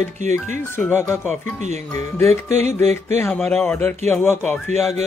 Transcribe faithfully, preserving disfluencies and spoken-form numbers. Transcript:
किए कि सुबह का कॉफी पियेंगे। देखते ही देखते हमारा ऑर्डर किया हुआ कॉफी आ गया।